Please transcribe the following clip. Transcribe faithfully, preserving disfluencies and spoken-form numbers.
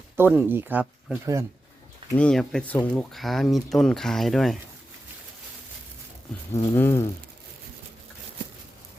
ต้นอีกครับเพื่อนๆ นี่เอาไปส่งลูกค้ามีต้นขายด้วย อื้อหือ